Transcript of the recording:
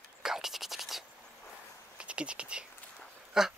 Come, kitty, kitty, kitty. Kitty, kitty, kitty. Ah.